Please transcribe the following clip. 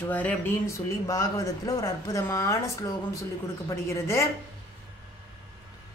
அப்படின்னு சொல்லி பாகவதத்துல ஒரு அற்புதமான ஸ்லோகம் சொல்லி கொடுக்கப்படுகிறது.